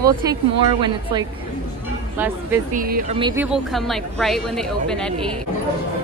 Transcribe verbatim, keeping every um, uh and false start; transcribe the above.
We'll take more when it's like less busy, or maybe we'll come like right when they open at eight.